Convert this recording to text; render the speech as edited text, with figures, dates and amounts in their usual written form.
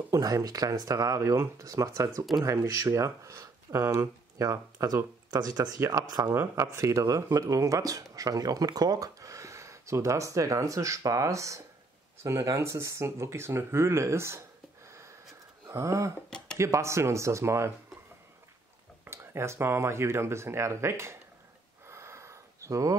Unheimlich kleines Terrarium. Das macht es halt so unheimlich schwer. Ja, also, dass ich das hier abfange, abfedere mit irgendwas. Wahrscheinlich auch mit Kork. Sodass der ganze Spaß so eine ganze, wirklich so eine Höhle ist. Na, wir basteln uns das mal. Erstmal machen wir hier wieder ein bisschen Erde weg. So.